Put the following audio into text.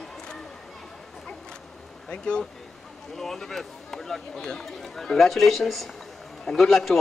Thank you. All the best. Good luck. Congratulations and good luck to all.